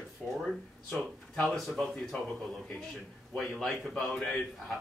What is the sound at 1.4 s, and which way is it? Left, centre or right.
Speech, centre.